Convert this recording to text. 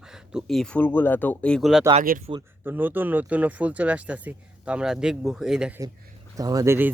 তো এই ফুলগুলা, তো এইগুলা তো আগের ফুল, তো নতুন নতুন ফুল চলে আসতেছে, তো আমরা দেখবো। এই দেখেন, তো আমাদের এই।